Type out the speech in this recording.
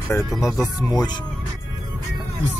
Это надо смочь. И